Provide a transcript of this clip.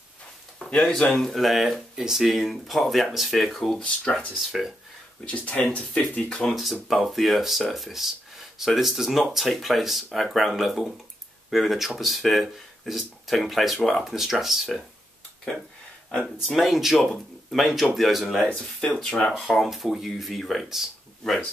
The ozone layer is in part of the atmosphere called the stratosphere, which is 10 to 50 kilometres above the Earth's surface. So this does not take place at ground level. We're in the troposphere. This is taking place right up in the stratosphere. Okay? And its main job, the main job of the ozone layer is to filter out harmful UV rays.